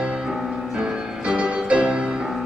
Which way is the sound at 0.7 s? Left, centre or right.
Centre.